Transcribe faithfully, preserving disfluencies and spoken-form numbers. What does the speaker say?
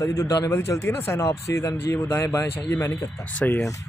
ये जो ड्रामेबाजी चलती है ना, साइनॉप्सिस एंड ये वो दाएं बाएं, ये मैं नहीं करता। सही है।